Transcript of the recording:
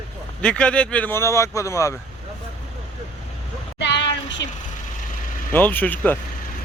Dikkat etmedim, ona bakmadım abi. Dermişim. Ne oldu çocuklar?